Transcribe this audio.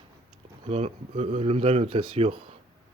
Ölümden ötesi yok.